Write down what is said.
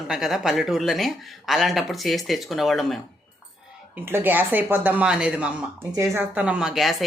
ఉంటాం కదా పల్లెటూర్లోనే, అలాంటప్పుడు చేసి తెచ్చుకునేవాళ్ళం మేము. ఇంట్లో గ్యాస్ అయిపోద్దమ్మా అనేది మా అమ్మ. నేను చేసేస్తానమ్మా గ్యాస్.